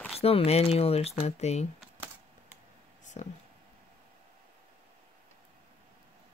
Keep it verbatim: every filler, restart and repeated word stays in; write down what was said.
There's no manual, there's nothing. So.